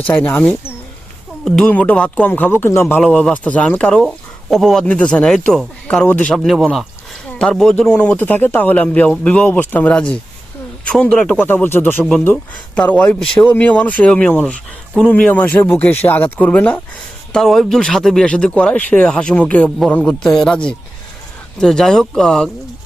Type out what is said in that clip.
চাই না। আমি দুই মুঠো ভাত কম খাবো, কিন্তু আমি ভালোভাবে বাঁচতে চাই। আমি কারো অপবাদ নিতে চাই না, এই তো কারো অভিশাপ নেব না। তার বউয়ের জন্য অনুমতি থাকে তাহলে আমি বিবাহ অবস্থা আমি রাজি। সুন্দর একটা কথা বলছে দর্শক বন্ধু। তার ওয়াইফ, সেও মেয়ে মানুষ, সেও মেয়ে মানুষ, কোনো মেয়ে মানুষের বুকে সে আঘাত করবে না। তার ওয়াইফ যদি সাথে বিয়ে সাথে করায় সে হাসি মুখে বরণ করতে রাজি। তো যাই হোক।